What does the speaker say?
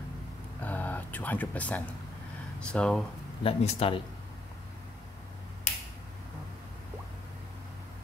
to 100%. So let me start it.